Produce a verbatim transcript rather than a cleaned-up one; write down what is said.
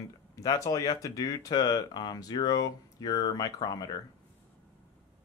That's all you have to do to um, zero your micrometer.